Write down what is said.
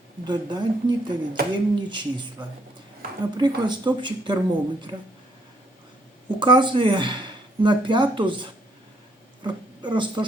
Додатні та від'ємні числа. Наприклад, стовпчик термометра указує на п'яту з.